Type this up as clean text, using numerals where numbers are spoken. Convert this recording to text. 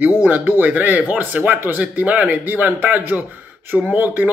Di una, due, tre, forse 4 settimane di vantaggio su molti.